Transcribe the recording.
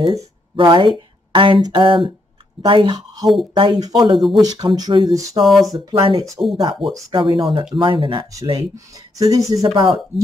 right? And they follow the wish come true, the stars, the planets, all that, what's going on at the moment, actually. So this is about